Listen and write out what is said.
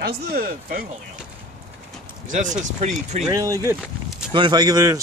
How's the foam holding up? Because that's pretty really good. Mind if I give it a